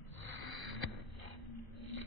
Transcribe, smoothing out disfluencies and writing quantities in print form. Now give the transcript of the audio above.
(no speech)